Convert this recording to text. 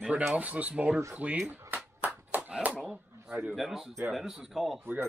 Pronounce this motor clean? I don't know. I do. Dennis's call. We got.